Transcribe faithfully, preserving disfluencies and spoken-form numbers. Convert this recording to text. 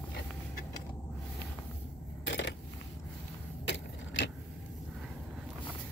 (no speech)